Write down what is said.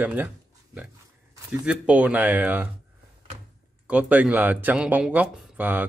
Xem nhé. Đây. Chiếc Zippo này có tên là trắng bóng góc và.